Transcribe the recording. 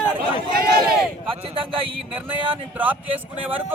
ఖచ్చితంగా ఈ నిర్ణయాన్ని డ్రాప్ చేసుకునే వరకు.